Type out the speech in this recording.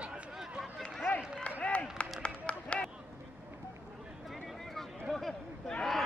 Hey! Hey! Hey!